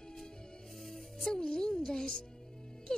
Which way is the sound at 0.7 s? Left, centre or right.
Centre.